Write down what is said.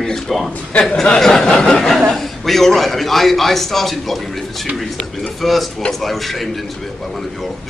It's gone. Well, you're right. I mean, I started blogging really for two reasons. I mean, the first was that I was shamed into it by one of your